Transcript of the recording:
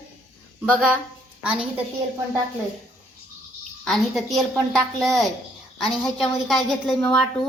बघा. आणि इथं तेल पण टाकलंय, आणि इथं तेल पण टाकलंय. आणि ह्याच्यामध्ये काय घेतलंय मी वाटून.